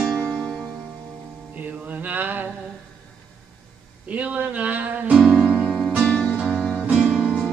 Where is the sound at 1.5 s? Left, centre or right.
Centre.